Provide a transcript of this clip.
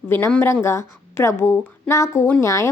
వినమ్రంగా, ప్రభూ, నాకు న్యాయం.